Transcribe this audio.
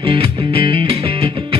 (no speech)